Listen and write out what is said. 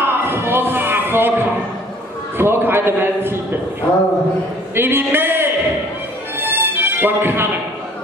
Soo kaca, soo kaca, soo kaca dhammaantiinba. Idinee waa kale.